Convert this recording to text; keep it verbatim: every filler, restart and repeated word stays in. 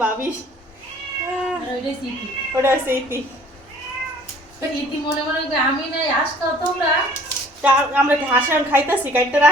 ভাবি। আর ওইটাই স্মৃতি। ওটা হচ্ছে ইতি। ইতি মনে মনে কয়, আমি নাই, আসতো তোমরা। তা আমরা কি হাঁস এখন খাইতেছি কাইটটা।